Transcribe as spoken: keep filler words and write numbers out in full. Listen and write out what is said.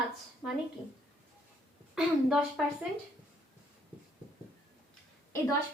পাঁচ মানে কি দশ পার্সেন্ট। এই দশ।